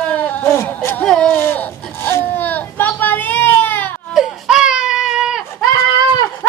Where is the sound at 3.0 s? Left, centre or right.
Left.